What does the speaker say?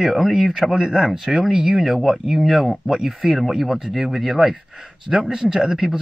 Only you've travelled it down. So only you know what you feel and what you want to do with your life. So don't listen to other people's